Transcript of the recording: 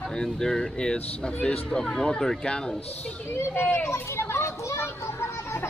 And there is a feast of water cannons.